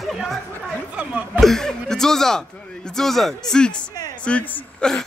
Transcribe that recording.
Itsoza, 6, 6.